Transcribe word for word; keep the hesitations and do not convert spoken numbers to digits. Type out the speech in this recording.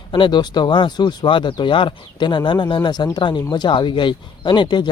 અને દોસ્તો, વાહ, શું સ્વાદ હતો યાર! તેના નાના નાના સંતરાની મજા આવી ગઈ અને તે.